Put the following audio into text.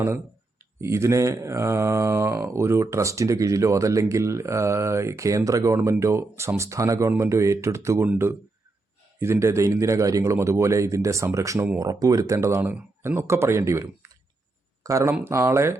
ഇതിനെ ഒരു ട്രസ്റ്റിന്റെ കീഴിലോ അതല്ലെങ്കിൽ കേന്ദ്ര ഗവൺമെൻറ്റോ സംസ്ഥാന ഗവൺമെൻറ്റോ ഏറ്റെടുത്തുകൊണ്ട് ഇതിന്റെ ദൈനംദിന കാര്യങ്ങളും അതുപോലെ ഇതിന്റെ സംരക്ഷണവും ഉറപ്പുവരുത്തേണ്ടതാണ് എന്നൊക്കെ പറയേണ്ടി വരും. കാരണം നാളെ.